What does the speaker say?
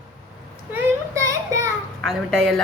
അത് മിഠായിയല്ല. അത് മിഠായിയല്ല.